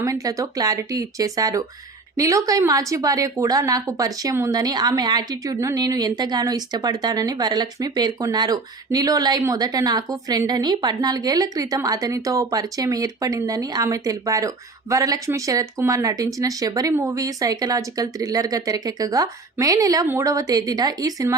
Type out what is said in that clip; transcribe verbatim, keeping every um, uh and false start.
కామెంట్లతో clarity ఇచ్చేశారు. నిలోకై మాజీ భార్య కూడా నాకు పరిచయం ఉందని, ఆమె యాటిట్యూడ్ను నేను ఎంతగానో ఇష్టపడతానని వరలక్ష్మి పేర్కొన్నారు. నిలోలై మొదట నాకు ఫ్రెండ్ అని, పద్నాలుగేళ్ల క్రితం అతనితో ఓ పరిచయం ఏర్పడిందని ఆమె తెలిపారు. వరలక్ష్మి శరత్ కుమార్ నటించిన శబరి మూవీ సైకలాజికల్ థ్రిల్లర్గా తెరకెక్కగా, మే నెల మూడవ తేదీన ఈ సినిమా.